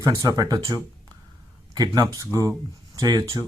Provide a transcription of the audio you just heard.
డిఫెన్స్లో పెట్టొచ్చు, కిడ్నాప్స్ చేయొచ్చు.